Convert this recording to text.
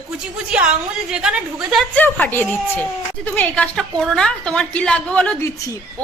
কুচি কুচি আঙুল যেখানে ঢুকে যাচ্ছে ও ফাটিয়ে দিচ্ছে। তুমি এই কাজটা করো না, তোমার কি লাগবে বলো দিচ্ছি।